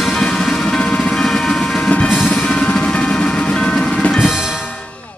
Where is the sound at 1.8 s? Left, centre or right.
Left.